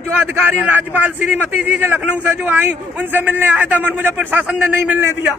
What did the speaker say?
जो अधिकारी राज्यपाल श्रीमती जी जो लखनऊ से जो आई उनसे मिलने आए थे, मुझे प्रशासन ने नहीं मिलने दिया।